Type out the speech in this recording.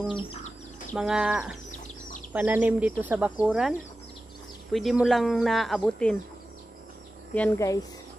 Mga pananim dito sa bakuran, pwede mo lang naabutin. Yan guys.